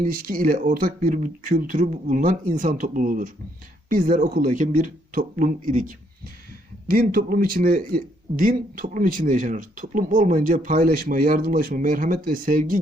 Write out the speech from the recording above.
İlişki ile ortak bir kültürü bulunan insan topluluğudur. Bizler okuldayken bir toplum idik. Din toplum içinde yaşanır. Toplum olmayınca paylaşma, yardımlaşma, merhamet ve sevgi.